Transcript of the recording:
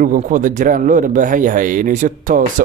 Groupkan ku wada jiraan loona baahan yahay inay si toosa.